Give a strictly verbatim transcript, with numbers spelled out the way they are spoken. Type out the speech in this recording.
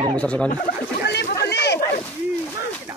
Besar sekali.